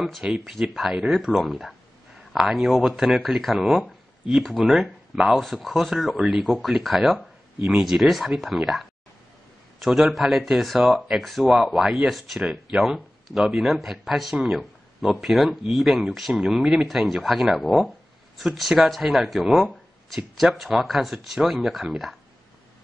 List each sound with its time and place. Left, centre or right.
0.0 s speech: centre